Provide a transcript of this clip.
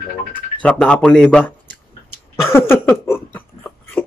Sarap ng apple ni Iba.